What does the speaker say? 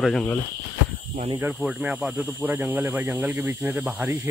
पूरा जंगल है। मानिकगढ़ फोर्ट में आप आते हो तो पूरा जंगल है भाई, जंगल के बीच में से बाहर ही।